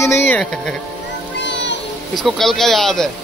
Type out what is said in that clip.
नहीं है, इसको कल का याद है।